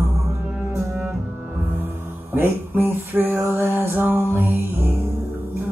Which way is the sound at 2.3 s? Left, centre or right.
Right.